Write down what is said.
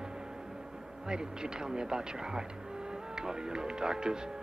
Why didn't you tell me about your heart? Oh, you know, doctors.